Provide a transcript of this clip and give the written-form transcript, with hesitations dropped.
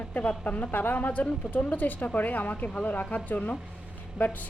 থাকতে পারতাম না। তারা আমার জন্য প্রচণ্ড চেষ্টা করে আমাকে ভালো রাখার জন্য, বাট।